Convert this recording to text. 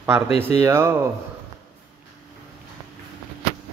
Partisi yo.